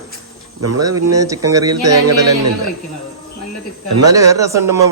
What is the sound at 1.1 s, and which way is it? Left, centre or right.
Speech, centre.